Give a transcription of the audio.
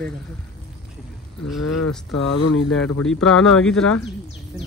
उस्ताद होनी लाइट फड़ी। भ्रा, नांऽ की तेरा?